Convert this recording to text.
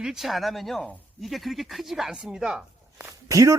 일치 안 하면요, 이게 그렇게 크지가 않습니다. 비료.